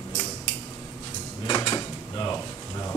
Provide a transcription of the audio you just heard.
No, no.